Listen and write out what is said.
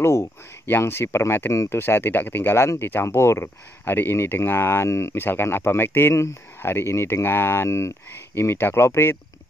Yang sipermetrin itu saya tidak ketinggalan, dicampur hari ini dengan misalkan abamectin, hari ini dengan imidacloprid.